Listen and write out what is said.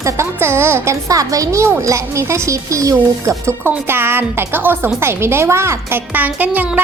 จะต้องเจอกันศาสตร์ไวนิลและเมทัลชีต PU เกือบทุกโครงการ แต่ก็อดสงสัยไม่ได้ว่าแตกต่างกันอย่างไร